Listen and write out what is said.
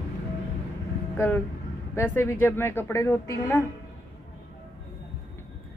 कल वैसे भी जब मैं कपड़े धोती हूँ ना।